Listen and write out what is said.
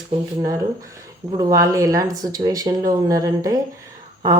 చేసుకుంటున్నారు. ఇప్పుడు వాళ్ళు ఎలాంటి సిచ్యువేషన్లో ఉన్నారంటే ఆ